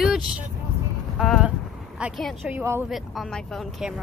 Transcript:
Huge. I can't show you all of it on my phone camera.